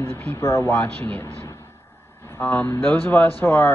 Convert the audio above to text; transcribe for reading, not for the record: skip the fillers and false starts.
Of people are watching it. Those of us who are